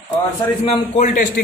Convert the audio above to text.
और सर इसमें हम कोल्ड टेस्टिंग।